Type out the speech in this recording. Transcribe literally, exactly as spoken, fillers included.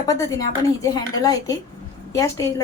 पद्धतीने आपण हे जे हँडल आहे ते या स्टेजला.